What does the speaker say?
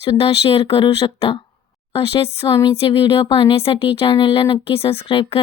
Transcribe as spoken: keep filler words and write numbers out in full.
सुद्धा शेअर करू शकता. असेच स्वामींचे व्हिडिओ पाहण्यासाठी चॅनलला नक्की सबस्क्राईब करा.